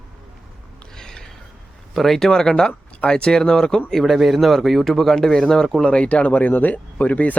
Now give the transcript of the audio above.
ഇപ്പോൾ റേറ്റ് മറക്കണ്ട. അയച്ചു തരുന്നവർക്കും ഇവിടെ വരുന്നവർക്കും യൂട്യൂബ് കണ്ട് വരുന്നവർക്കുള്ള റേറ്റാണ് പറയുന്നത്. ഒരു പീസ്.